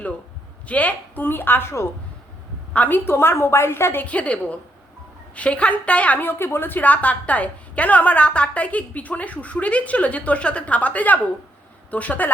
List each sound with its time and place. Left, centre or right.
0.7 s a woman's voice: left
2.7 s a woman's voice: left
4.0 s a woman's voice: centre